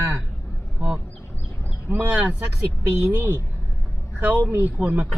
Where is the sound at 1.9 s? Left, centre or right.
Right.